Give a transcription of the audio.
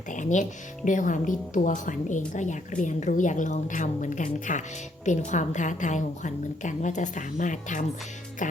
แต่อันเนี้ยด้วยความที่ตัวขวัญเองก็อยากเรียนรู้อยากลองทำเหมือนกันค่ะ เป็นความท้าทายของขวัญเหมือนกันว่าจะสามารถทำ